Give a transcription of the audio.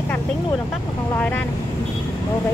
Cành tiếng đuôi đồng tóc mà còn lòi ra này. Đồ.